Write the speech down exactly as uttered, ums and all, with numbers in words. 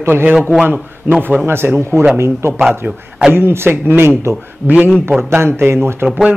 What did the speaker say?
El G dos cubano, no fueron a hacer un juramento patrio. Hay un segmento bien importante de nuestro pueblo.